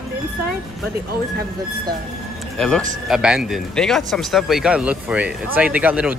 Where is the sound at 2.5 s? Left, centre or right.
Centre.